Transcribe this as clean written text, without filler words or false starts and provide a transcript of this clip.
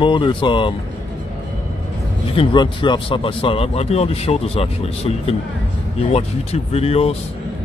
Mode is you can run two apps side by side. I think I already showed this actually. So you can watch YouTube videos.